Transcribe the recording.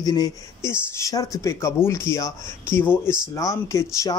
ने इस शर्त पे कबूल किया कि वो इस्लाम के 4